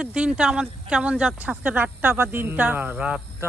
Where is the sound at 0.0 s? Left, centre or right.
Centre.